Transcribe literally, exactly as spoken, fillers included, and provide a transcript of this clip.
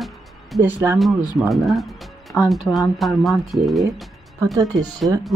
Beslenme uzmanı Antoine Parmentier'i patatesi.